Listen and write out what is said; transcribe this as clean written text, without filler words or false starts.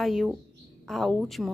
Saiu a última.